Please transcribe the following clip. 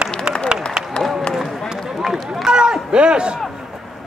5.